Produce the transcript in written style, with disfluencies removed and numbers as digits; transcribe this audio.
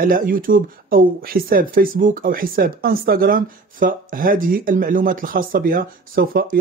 على يوتيوب أو حساب فيسبوك أو حساب انستغرام، فهذه المعلومات الخاصة بها سوف.